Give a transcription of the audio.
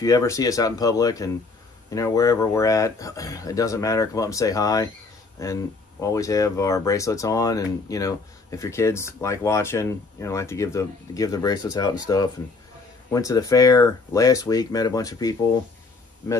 If you ever see us out in public and, you know, wherever we're at, it doesn't matter. Come up and say hi, and always have our bracelets on. And, you know, if your kids like watching, you know, like to give the bracelets out and stuff. And went to the fair last week, met a bunch of people, met